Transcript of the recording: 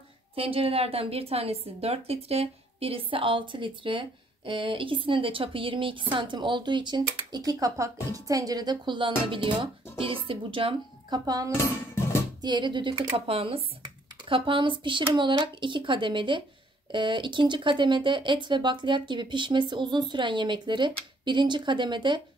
Tencerelerden bir tanesi 4 litre, birisi 6 litre. İkisinin de çapı 22 santim olduğu için iki kapak, iki tencerede kullanılabiliyor. Birisi bu cam kapağımız, diğeri düdüklü kapağımız. Kapağımız pişirim olarak iki kademeli. İkinci kademede et ve bakliyat gibi pişmesi uzun süren yemekleri, birinci kademede